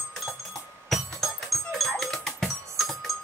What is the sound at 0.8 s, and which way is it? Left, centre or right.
Music, centre.